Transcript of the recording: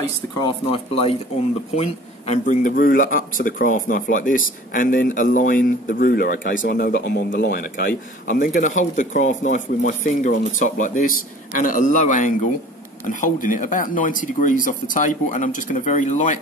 Place the craft knife blade on the point and bring the ruler up to the craft knife like this, and then align the ruler, okay, so I know that I'm on the line, okay. I'm then going to hold the craft knife with my finger on the top like this and at a low angle and holding it about 90 degrees off the table, and I'm just going to very